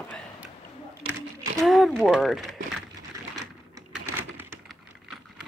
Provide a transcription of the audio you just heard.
Edward.